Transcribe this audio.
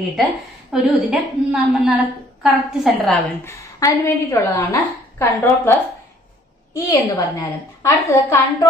ഒരു ഇതിന്റെ correct centre ആവാൻ അതിന് വേണ്ടിയിട്ടുള്ളതാണ് Ctrl+E എന്ന് പറഞ്ഞാലും. അടുത്തത് കൺട്രോൾ.